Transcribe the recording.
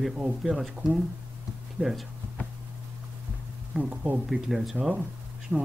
OB غتكون 3. Donc OB 3 شنو؟